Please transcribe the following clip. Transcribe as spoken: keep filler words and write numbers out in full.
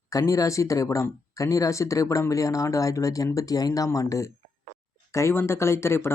கன்னிராசி திரைப்படம். கன்னிராசி திரைப்படம் வெளியான ஆண்டு ஆயிரத்தி தொள்ளாயிரத்தி எண்பத்தி ஐந்தாம் ஆண்டு. கைவந்த கலை திரைப்படம்.